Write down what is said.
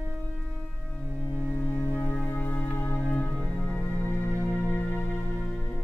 (no speech)